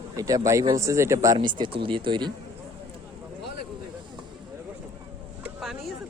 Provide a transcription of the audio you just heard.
এটা ভাই বলছে যে এটা বার্মিজ তেঁতুল দিয়ে তৈরি। পানি আছে।